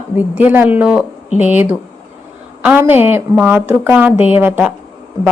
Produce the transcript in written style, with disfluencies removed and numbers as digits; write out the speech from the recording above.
విద్యలలో లేదు. ఆమె మాతృకా దేవత.